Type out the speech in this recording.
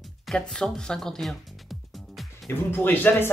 451. Et vous ne pourrez jamais savoir.